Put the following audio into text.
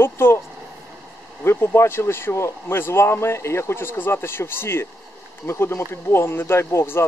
Тобто, ви побачили, що ми з вами, і я хочу сказати, що всі ми ходимо під Богом, не дай Бог завтра.